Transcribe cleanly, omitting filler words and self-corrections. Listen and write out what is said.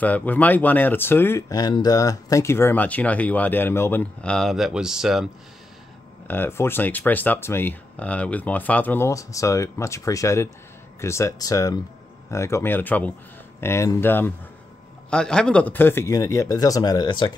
We've made one out of two, and thank you very much. You know who you are down in Melbourne. That was fortunately expressed up to me with my father-in-law, so much appreciated, because that got me out of trouble. And I haven't got the perfect unit yet, but it doesn't matter. It's okay.